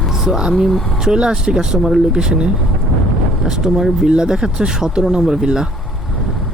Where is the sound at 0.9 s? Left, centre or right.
Centre.